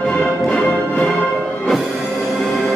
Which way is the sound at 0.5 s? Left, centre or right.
Left.